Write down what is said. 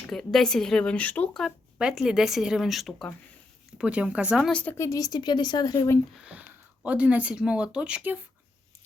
10 гривень штука, петлі 10 гривень штука. Потім казан ось такий 250 гривень, 11 молоточків.